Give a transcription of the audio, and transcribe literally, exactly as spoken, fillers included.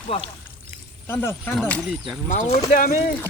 টান দাও, টান দাও। মা উঠলে আমি।